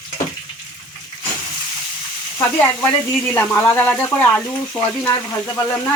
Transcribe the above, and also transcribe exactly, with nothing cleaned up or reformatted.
সবই একবারে দিয়ে দিলাম, আলাদা আলাদা করে আলু সয়াবিন আর ভাজতে পারলাম না।